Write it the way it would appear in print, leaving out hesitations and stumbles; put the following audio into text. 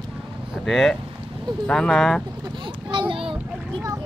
Adek, sana. Halo.